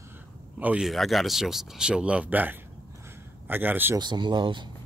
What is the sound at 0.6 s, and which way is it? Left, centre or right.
Speech, centre.